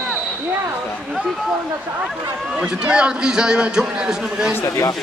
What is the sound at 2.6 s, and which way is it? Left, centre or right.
A man's voice, centre.